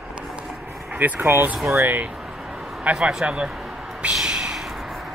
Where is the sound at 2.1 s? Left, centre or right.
Centre.